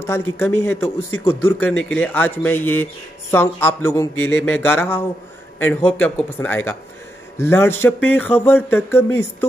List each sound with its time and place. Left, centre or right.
0.0 s speech: centre
4.1 s speech: left
4.6 s speech: centre